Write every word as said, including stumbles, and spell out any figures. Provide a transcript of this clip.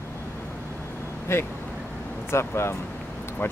Hey, what's up? Um, why'd